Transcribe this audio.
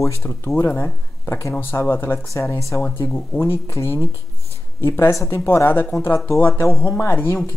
Estrutura, né? Para quem não sabe, o Atlético Cearense é o antigo Uniclinic. E para essa temporada contratou até o Romarinho, que